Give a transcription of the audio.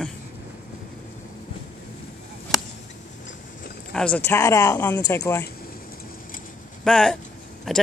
I was a tad out on the takeaway, but I